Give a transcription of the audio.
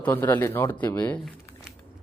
31ರಲ್ಲಿ ನೋಡ್ತೀವಿ.